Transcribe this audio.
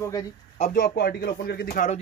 हो गया जी। अब जो आपको आर्टिकल ओपन करके दिखा रहा हूँ।